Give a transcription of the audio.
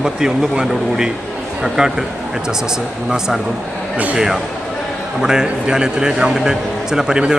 51 പോയിന്റോടുകൂടി Kakkat HSS മൂന്നാം സ്ഥാനത്തും നിൽക്കുകയാണ്. നമ്മുടെ വിദ്യാലയത്തിലെ ഗ്രൗണ്ടിന്റെ ചില പരിമിതികൾ.